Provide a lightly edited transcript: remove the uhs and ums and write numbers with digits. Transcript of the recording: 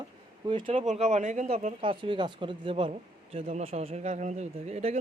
ওই স্টাইলে বোরকা বানিয়ে কিন্তু আপনার কারচুপি কাজ করে দিতে পারবো, যেহেতু আমরা সরাসরি কারখানা থেকে থাকি। এটা।